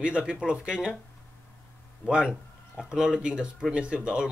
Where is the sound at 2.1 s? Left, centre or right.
Centre.